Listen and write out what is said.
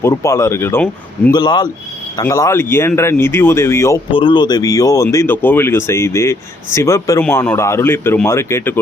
பொறுப்பாளர்களிடம் தங்களால் இயன்ற நிதி உதவியோ பொருள் உதவியோ வந்து இந்த கோவிலுக்கு செய்து சிவபெருமானோட அருளை பெறுமாறு.